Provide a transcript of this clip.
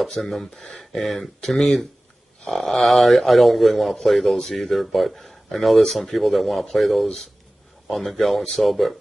In them, and to me, I don't really want to play those either, but I know there's some people that want to play those on the go and so, but.